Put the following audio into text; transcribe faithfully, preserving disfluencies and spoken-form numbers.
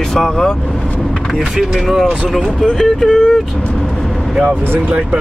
Fahrer. Hier fehlt mir nur noch so eine Hupe. Ja, wir sind gleich beim